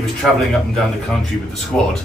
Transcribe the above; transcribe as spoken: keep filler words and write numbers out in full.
He was travelling up and down the country with the squad.